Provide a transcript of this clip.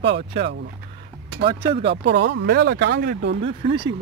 வச்சே ஆகணும். வச்சதுக்கு அப்புறம் மேலே காங்கிரீட் வந்து ஃபினிஷிங்.